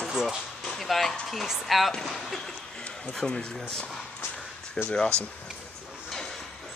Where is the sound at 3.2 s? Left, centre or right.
Centre.